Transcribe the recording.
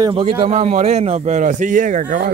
Un poquito más moreno, pero así llega, cabal.